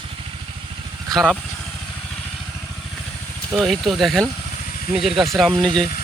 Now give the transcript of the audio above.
খারাপ। তো এই তো দেখেন, নিজের গাছের আম নিজে।